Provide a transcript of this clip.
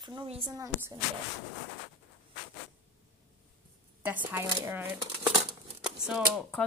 For no reason, I'm just gonna get this highlighter out. So,